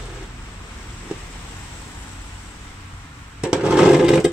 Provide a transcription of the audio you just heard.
(no speech)